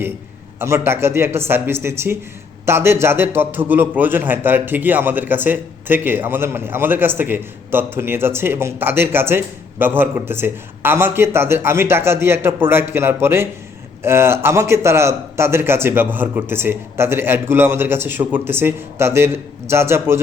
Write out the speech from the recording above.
আমরা টাকা দিয়ে একটা সার্ভিস নিচ্ছি, তাদের যাদের তথ্যগুলো প্রয়োজন হয় তারা ঠিকই আমাদের কাছে থেকে আমাদের কাছ থেকে তথ্য নিয়ে যাচ্ছে এবং তাদের কাছে ব্যবহার করতেছে। আমি টাকা দিয়ে একটা প্রোডাক্ট কেনার পরে আমাকে তারা তাদের কাছে ব্যবহার করতেছে, তাদের অ্যাডগুলো আমাদের কাছে শো করতেছে, তাদের যা যা প্রয়োজন।